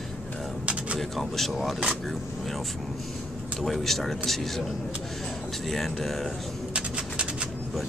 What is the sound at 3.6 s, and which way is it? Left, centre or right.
Speech, centre.